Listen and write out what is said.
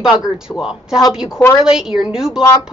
Debugger tool to help you correlate your new blog